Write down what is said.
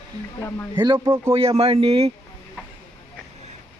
Hello po, Kuya Marnie.